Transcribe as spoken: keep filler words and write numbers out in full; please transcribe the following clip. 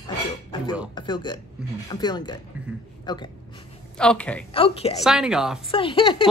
I feel, I feel, You will. I feel good. Mm-hmm. I'm feeling good. Mm-hmm. Okay. Okay. Okay. Signing off. So.